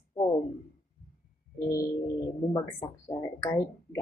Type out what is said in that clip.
Foam. Eh, bumagsak siya. Kahit